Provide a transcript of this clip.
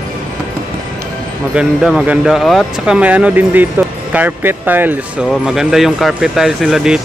Maganda, maganda. Oh, at saka may ano din dito, carpet tiles. So maganda yung carpet tiles nila dito.